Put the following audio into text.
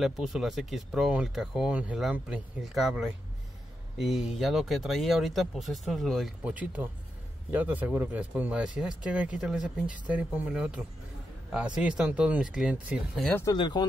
Le puso las X Pro, el cajón, el ampli, el cable. Y ya lo que traía ahorita, pues esto es lo del pochito. Ya te aseguro que después me va a decir, es que quítale ese pinche estéreo y póngale otro. Así están todos mis clientes. Y ya está el del Honda.